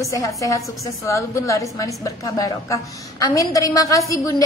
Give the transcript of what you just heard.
Sehat-sehat, sukses selalu Bun, laris manis berkah barokah. Amin. Terima kasih Bunda.